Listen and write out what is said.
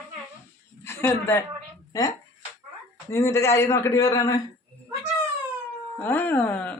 എന്താ? നീ നിന്റെ കാര്യം നോക്കടി പറഞ്ഞാണ്. ആ.